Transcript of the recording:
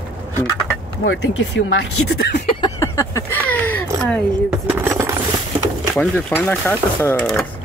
Amor, tem que filmar aqui, tu tá vendo? Ai, Jesus. Põe na caixa essas.